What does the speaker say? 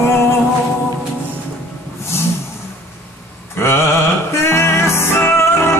Que.